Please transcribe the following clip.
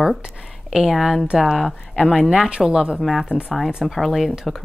Worked and my natural love of math and science and parlay it into a